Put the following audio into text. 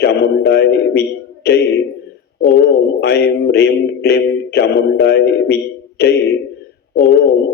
चामुंडाय विच्चै. ओम ऐं ह्रीं क्लीं चामुंडाय विच्चै. ओम.